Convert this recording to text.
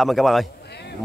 Các bạn ơi.